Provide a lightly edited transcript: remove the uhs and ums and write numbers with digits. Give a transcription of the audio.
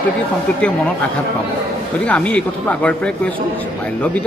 সন্ততিয়ে মনত আঘাত পাব। গতিকে আমি এই কথাটো আগৰ পৰাই কৈ আছোঁ, বাল্য বিবাহ।